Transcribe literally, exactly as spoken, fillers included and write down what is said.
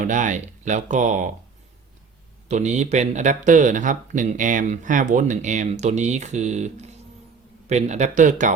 ได้ แล้วก็ ตัวนี้เป็นอะแดปเตอร์นะครับหนึ่งแอมป์ห้าโวลต์หนึ่งแอมป์ตัวนี้คือ เป็นอะแดปเตอร์เก่า